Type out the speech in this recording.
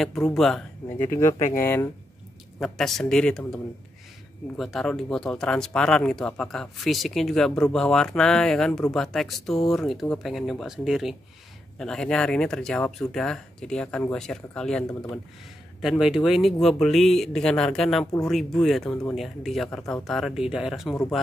Berubah. Nah, jadi gue pengen ngetes sendiri teman-teman. Gue taruh di botol transparan gitu, apakah fisiknya juga berubah warna ya kan, berubah tekstur gitu. Gue pengen nyoba sendiri dan akhirnya hari ini terjawab sudah. Jadi akan gue share ke kalian teman-teman. Dan by the way ini gue beli dengan harga 60.000 ya teman-teman ya, di Jakarta Utara, di daerah Sumur.